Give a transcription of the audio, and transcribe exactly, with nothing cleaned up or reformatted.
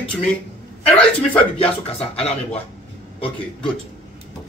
Tumi Awurade tumi fa biribiara so kasa anaa meboa? Okay, good.